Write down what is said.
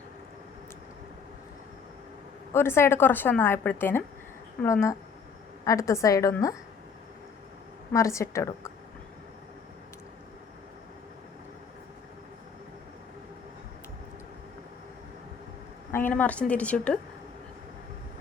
ഒരു സൈഡ് കുറച്ചൊന്നായപ്പോഴത്തേനും നമ്മളൊന്ന് അടുത്ത സൈഡൊന്ന് മറിച്ചിട്ടെടുക്കും. അങ്ങനെ മറിച്ചും തിരിച്ചിട്ട്.